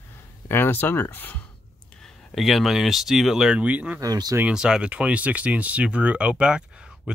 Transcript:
And a sunroof. Again, my name is Steve at Laird Wheaton, and I'm sitting inside the 2016 Subaru Outback with